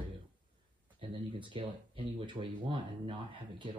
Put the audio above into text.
you. And then you can scale it any which way you want and not have it get